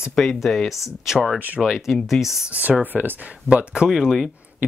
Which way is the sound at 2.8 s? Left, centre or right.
Right.